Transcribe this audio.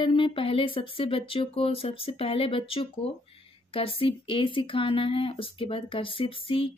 में पहले सबसे पहले बच्चों को कर्सिव ए सिखाना है, उसके बाद कर्सिव सी।